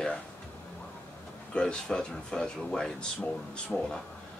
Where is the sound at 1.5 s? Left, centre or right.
Centre.